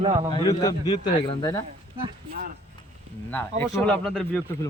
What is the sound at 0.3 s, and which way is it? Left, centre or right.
A man's voice, centre.